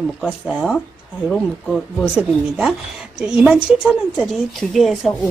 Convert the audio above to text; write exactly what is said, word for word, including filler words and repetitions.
묶었어요. 자, 이런 묶고, 모습입니다. 이제 이만 칠천 원짜리 두 개에서